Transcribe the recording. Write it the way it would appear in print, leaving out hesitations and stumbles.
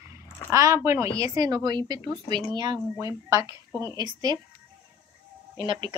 Ah, bueno, y ese nuevo Impetus venía un buen pack con este en la aplicación.